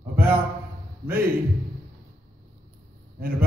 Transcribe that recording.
About me and about